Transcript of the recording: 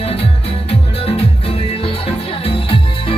(no speech)